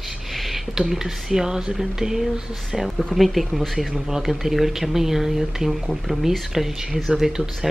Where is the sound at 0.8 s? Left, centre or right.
Centre.